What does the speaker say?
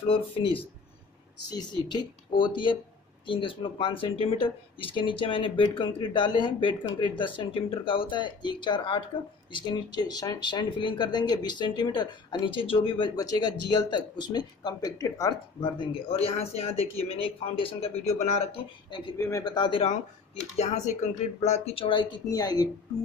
Floor finish CC, ठीक, वो होती है 3.5 सेंटीमीटर। इसके नीचे मैंने बेड कंक्रीट डाले हैं, bed concrete 10 centimetre का होता है, 148 का। इसके नीचे सैंड फिलिंग कर देंगे 20 सेंटीमीटर, और नीचे जो भी बचेगा GL तक उसमें कंपेक्टेड अर्थ भर देंगे। और यहाँ से यहाँ देखिए मैंने एक फाउंडेशन का वीडियो बना रखे हैं, फिर भी मैं बता दे रहा हूँ कि यहाँ से कंक्रीट ब्लॉक की चौड़ाई कितनी आएगी,